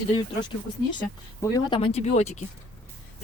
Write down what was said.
Дають трошки вкусніше, бо в його там антибіотики.